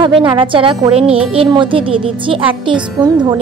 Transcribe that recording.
ভাবে নাড়াচাড়া করে নিয়ে এর মধ্যে দিয়ে দিচ্ছি 1 স্পুন ধনে।